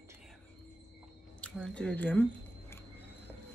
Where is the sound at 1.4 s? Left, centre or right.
Centre.